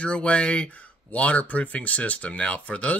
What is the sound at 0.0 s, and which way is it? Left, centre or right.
Speech, left.